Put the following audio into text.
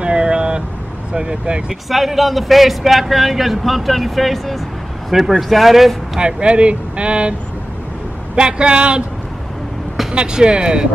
There, Sonia, thanks. Excited on the face, background. You guys are pumped on your faces? Super excited. All right, ready, and background, action.